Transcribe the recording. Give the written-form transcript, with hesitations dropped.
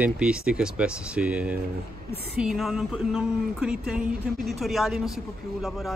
Tempistiche spesso si... Sì, no, con i tempi editoriali non si può più lavorare.